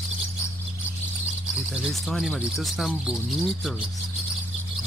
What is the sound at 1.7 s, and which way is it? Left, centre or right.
Speech, centre.